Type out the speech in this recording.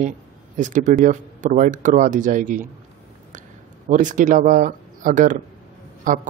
इसकी PDF provide करवा दी जाएगी। और इसके अलावा अगर आपको